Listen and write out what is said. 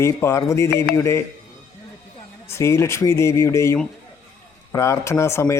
ശ്രീ പാർവതി ദേവിയുടെ ശ്രീലക്ഷ്മി ദേവിയുടെയും പ്രാർത്ഥനാ സമയ.